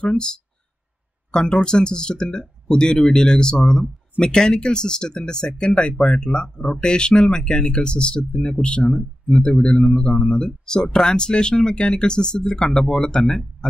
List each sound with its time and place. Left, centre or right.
0.0 s speech: left